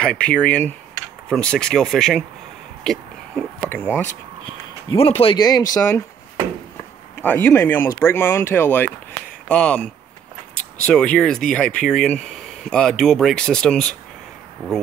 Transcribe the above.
Hyperion from Sixgill Fishing. Get fucking wasp. You want to play games, son? You made me almost break my own tail light. So here is the Hyperion dual brake systems.